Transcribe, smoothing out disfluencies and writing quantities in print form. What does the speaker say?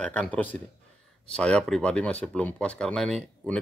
Saya akan terus ini. Saya pribadi masih belum puas karena ini unit.